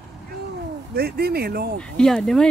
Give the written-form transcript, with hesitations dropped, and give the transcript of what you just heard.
Det är mer lagom. Ja, det var.